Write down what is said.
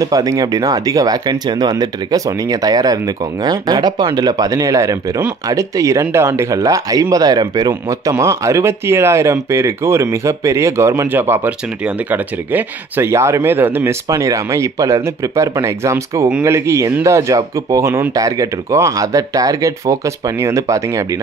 பார்த்தீங்க அப்படின்னா அதிக வேகன்சி வந்து வந்துட்டு இருக்கு. ஸோ நீங்கள் தயாராக இருந்துக்கோங்க. நடப்பாண்டில் 17,000 பேரும், அடுத்த 2 ஆண்டுகளில் 50,000 பேரும், மொத்தமாக 67,000 பேருக்கு ஒரு மிகப்பெரிய government job opportunity வந்து கிடச்சிருக்கு. ஸோ யாருமே இதை வந்து மிஸ் பண்ணிடாமல் இப்போலேருந்து ப்ரிப்பேர் பண்ண எக்ஸாம்ஸ்க்கு உங்களுக்கு எந்த ஜாப்க்கு போகணும்னு டார்கெட் இருக்கோ அதை டார்கெட் ஃபோக்கஸ் பண்ணி வந்து பார்த்தீங்க அப்படின்னா.